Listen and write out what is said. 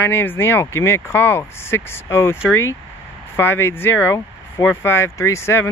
My name's Neil. Give me a call, 603-580-4537.